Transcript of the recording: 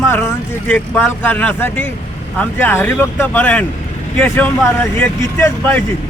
महाराजांची देखभाल करण्यासाठी आमच्या हरिभक्त परायण केशव महाराज हे गीतेच पाहिजे.